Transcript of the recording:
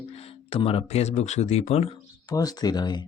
તમારા ફેસબુક સુધી પણ પહોંચતી રહે.